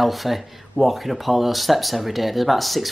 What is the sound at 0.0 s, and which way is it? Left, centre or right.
Speech, centre.